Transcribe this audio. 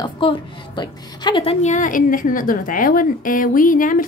أفكار. طيب حاجة تانية ان إحنا نقدر نتعاون ونعمل.